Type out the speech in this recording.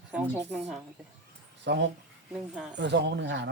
2615 26 15 เออ 2615 เนาะ